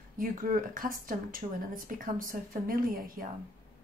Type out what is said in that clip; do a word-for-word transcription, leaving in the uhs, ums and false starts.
You grew accustomed to it and it's become so familiar here.